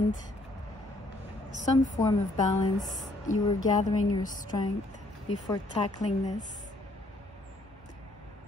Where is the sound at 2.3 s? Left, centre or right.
Centre.